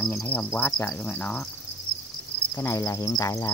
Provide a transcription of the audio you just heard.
Nhìn thấy không, quá trời luôn rồi đó. Cái này là hiện tại là.